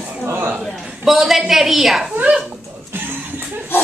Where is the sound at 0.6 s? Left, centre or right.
Centre.